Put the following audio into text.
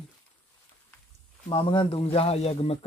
Mamingan dongjaha ia gimik.